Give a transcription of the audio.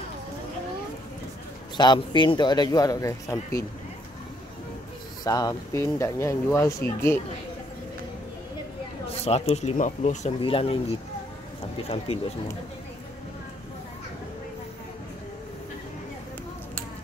Sampin tu ada jual tu guys, sampin. Sampin daknya jual sigek RM159. Sampin-sampin tu semua.